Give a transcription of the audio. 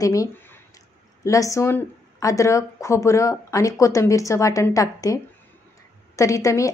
मी लसूण, अद्रक, खोबरं आणि कोथिंबीरचं वाटण टाकते. तर इथं मी